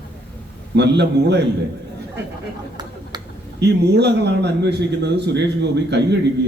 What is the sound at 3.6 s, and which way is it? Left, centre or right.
Speech, right.